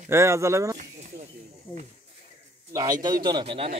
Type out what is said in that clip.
এই, আর জ্বালাবে না? না, এটা হইতো না, না, না।